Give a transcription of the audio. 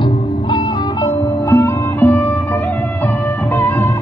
(no speech)